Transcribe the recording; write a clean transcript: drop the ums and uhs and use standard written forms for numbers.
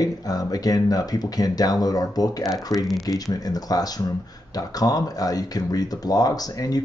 Again, people can download our book at creatingengagementintheclassroom.com. You can read the blogs, and you